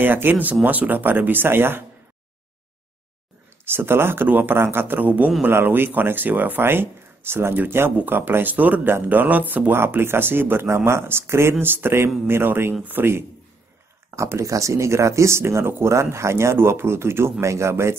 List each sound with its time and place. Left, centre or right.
0.0 s speech: right
3.6 s speech: right
5.5 s speech: right
6.6 s speech: right
9.7 s speech: right
11.6 s speech: right
14.1 s speech: right
16.5 s speech: right